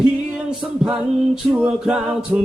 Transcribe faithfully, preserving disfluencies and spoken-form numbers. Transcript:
พียงสัมพันธ์ชั่วคราวเท่า